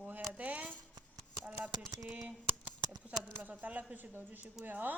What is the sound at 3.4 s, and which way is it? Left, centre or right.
Speech, right.